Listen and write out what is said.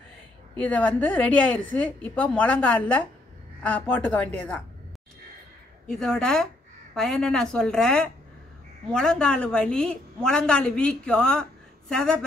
இதை வந்து ரெடி ஆயிருச்சு. இப்போ முழங்காலில் போட்டுக்க வேண்டியதுதான். இதோட பயனை நான் சொல்கிறேன். முழங்கால் வலி, முழங்கால் வீக்கம், செதை.